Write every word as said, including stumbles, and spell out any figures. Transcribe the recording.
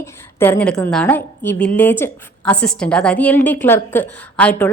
തിരഞ്ഞെടുക്കുന്നതാണ് ഈ village assistant, അതായത് L D clerk ആയിട്ടുള്ള.